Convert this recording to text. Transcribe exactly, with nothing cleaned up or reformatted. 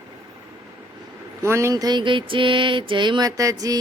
Morning થઈ ગઈ છે. જય માતાજી.